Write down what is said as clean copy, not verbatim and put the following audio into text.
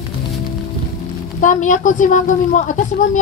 さあ、宮古島組も、私も。